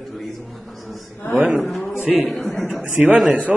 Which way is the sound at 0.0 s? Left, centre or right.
Centre.